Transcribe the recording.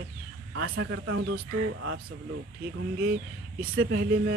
आशा करता हूं दोस्तों आप सब लोग ठीक होंगे। इससे पहले मैं